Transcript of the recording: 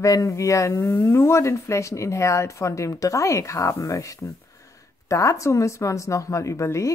Wenn wir nur den Flächeninhalt von dem Dreieck haben möchten, dazu müssen wir uns nochmal überlegen.